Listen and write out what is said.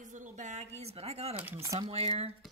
These little baggies, but I got them from somewhere.